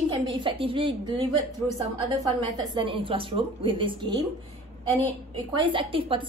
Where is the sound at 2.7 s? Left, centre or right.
Centre.